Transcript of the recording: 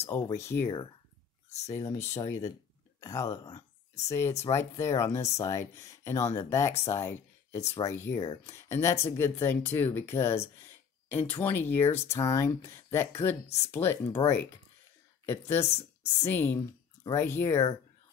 Over here. See, let me show you see, it's right there on this side, and on the back side, it's right here. And that's a good thing too, because in 20 years time, that could split and break. If this seam right here